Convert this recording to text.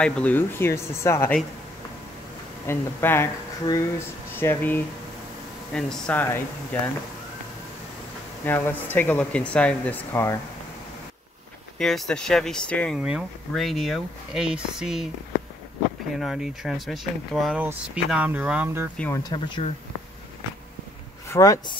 Blue. Here's the side, and the back, Cruise, Chevy, and the side again. Now let's take a look inside of this car. Here's the Chevy steering wheel, radio, AC, PNRD transmission, throttle, speedometer, fuel and temperature, front